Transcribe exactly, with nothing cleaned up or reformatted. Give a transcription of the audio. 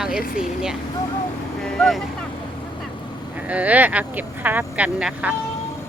FC เนี่ย เออ เออเอาเก็บภาพกันนะคะ